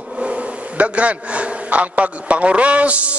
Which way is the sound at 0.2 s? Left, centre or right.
Right.